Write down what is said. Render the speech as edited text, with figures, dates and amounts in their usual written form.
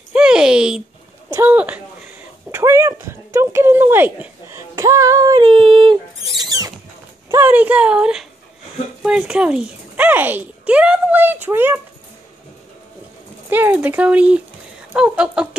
Hey, Tramp, don't get in the way. Cody! Cody, Code. Where's Cody? Hey, get out of the way, Tramp. There, the Cody. Oh, oh, oh.